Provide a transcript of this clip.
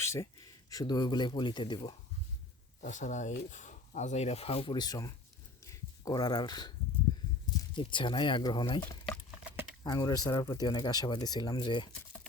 আসছে, শুধু ওইগুলোই পলিতে দিব। তাছাড়া এই আজাইরা ফাও পরিশ্রম করার আর ইচ্ছা নাই, আগ্রহ নাই। আঙুরের চারার প্রতি অনেক আশাবাদী ছিলাম যে।